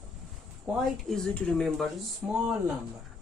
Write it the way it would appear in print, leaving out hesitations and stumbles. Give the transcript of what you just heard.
Quite easy to remember, it's a small number.